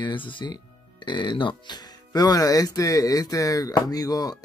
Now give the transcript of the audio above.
Es así. No. Pero bueno, este amigo.